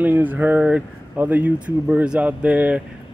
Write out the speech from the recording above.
Heard, other YouTubers out there.